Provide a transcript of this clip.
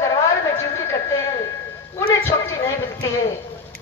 दरबार में ड्यूटी करते हैं, उन्हें छुट्टी नहीं मिलती है।